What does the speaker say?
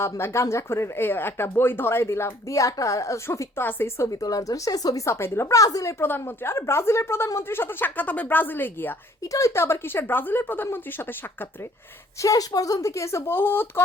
গাঞ্জাখোরের একটা বই ধরাই দিলাম, দিয়ে একটা শফিক তো আছেই ছবি তোলার জন্য, সে ছবি ছাপাই দিলাম ব্রাজিলের প্রধানমন্ত্রী। আরে ব্রাজিলের প্রধানমন্ত্রীর সাথে সাক্ষাৎ হবে ব্রাজিলে গিয়া, ইটালিতে আবার কিসের ব্রাজিলের প্রধানমন্ত্রীর সাথে সাক্ষাৎ রে? শেষ পর্যন্ত কি হয়েছে, বহুত।